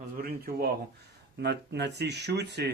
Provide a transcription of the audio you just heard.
Зверніть увагу, на цій щуці.